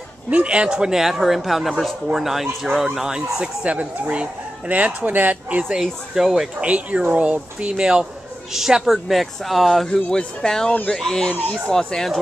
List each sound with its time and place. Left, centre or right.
0.3 s speech: right; by 2.9 s centre
3.6 s speech: right
5.8 s speech: centre
6.6 s speech: right; by 9.8 s centre
9.8 s speech: centre